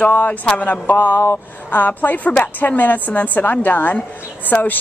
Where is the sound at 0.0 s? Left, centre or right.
Left.